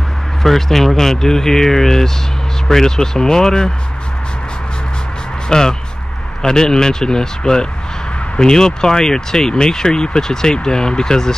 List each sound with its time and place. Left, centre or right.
0.4 s speech: centre
5.5 s speech: centre